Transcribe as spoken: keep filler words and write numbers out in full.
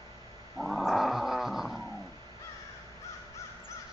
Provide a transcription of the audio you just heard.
(no speech)